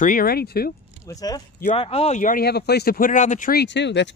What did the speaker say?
Tree already too? What's that? You already have a place to put it on the tree too. That's